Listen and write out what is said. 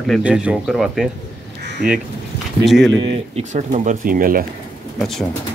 लेते हैं, शौक करवाते हैं। ये 61 नंबर फीमेल है। अच्छा।